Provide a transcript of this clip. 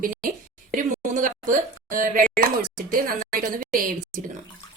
ഒരു 3 കപ്പ് വെള്ളം ഒഴിച്ചിട്ട് നന്നായിട്ടൊന്ന് വേവിച്ചെടുക്കണം.